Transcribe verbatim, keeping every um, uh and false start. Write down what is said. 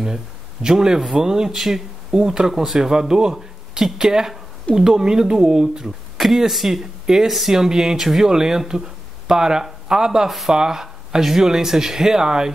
Né? De um levante ultraconservador que quer o domínio do outro. Cria-se esse ambiente violento para abafar as violências reais.